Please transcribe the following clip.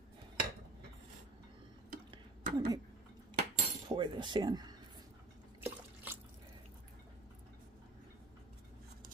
Let me pour this in.